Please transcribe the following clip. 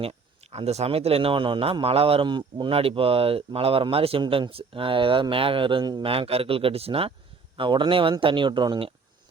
அந்த சமயத்தில் என்ன பண்ணணுன்னா, மழை வரும் முன்னாடி, இப்போ மழை வர மாதிரி சிம்டம்ஸ் ஏதாவது மேகம் கருக்கள் கட்டுச்சுன்னா உடனே வந்து தண்ணி விட்டுறணுங்க.